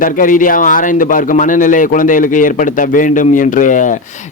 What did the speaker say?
தர்க்க ரீதியாக ஆராய்ந்து பார்க்கும் மனநிலையை குழந்தைகளுக்கு ஏற்படுத்த வேண்டும் என்று.